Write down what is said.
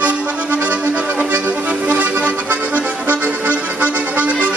(no speech)